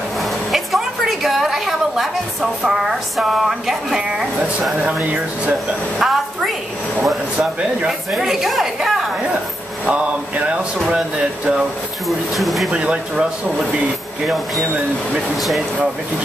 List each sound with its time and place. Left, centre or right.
0.2 s a sound: centre
4.8 s speech: centre
5.9 s a woman's voice: centre
8.1 s a woman's voice: centre
9.8 s mantra: right
12.4 s a woman's voice: centre
12.7 s speech: centre